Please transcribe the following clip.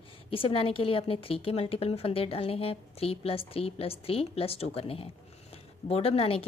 इसे बनाने के लिए आपने 3 के मल्टीपल में फंदे डालने हैं, 3 + 3 + 3 + 2 करने हैं। बॉर्डर बनाने के।